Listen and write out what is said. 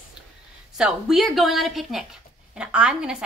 So we are going on a picnic, and I'm gonna